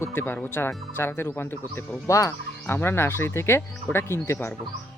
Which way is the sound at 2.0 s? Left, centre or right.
Left.